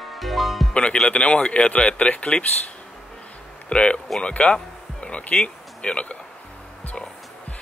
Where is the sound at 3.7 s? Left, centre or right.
Left.